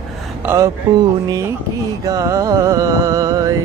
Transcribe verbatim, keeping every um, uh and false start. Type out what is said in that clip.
আপনি কি গায়।